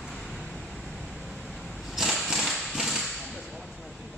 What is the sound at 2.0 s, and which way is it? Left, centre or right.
Horse, centre.